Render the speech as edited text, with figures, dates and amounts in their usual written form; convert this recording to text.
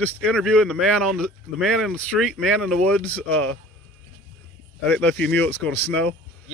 Just interviewing the man in the street, man in the woods. I didn't know if you knew it was going to snow.